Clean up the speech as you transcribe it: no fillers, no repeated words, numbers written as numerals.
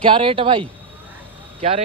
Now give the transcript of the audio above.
क्या रेट है भाई, क्या रेट?